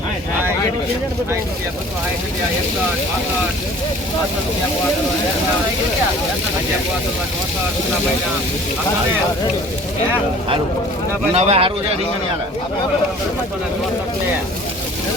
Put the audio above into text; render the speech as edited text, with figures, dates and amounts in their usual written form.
60 રૂપિયા, 260 રૂપિયા, 61, 62, 62 રૂપિયા, 64, 63 રૂપિયા, 64, મુન્નાભાઈના. સારું, હવે સારું છે રીંગણી. 264 ને.